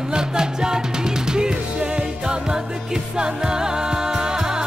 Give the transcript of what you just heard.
Anlatacak hiçbir şey kalmadı ki sana.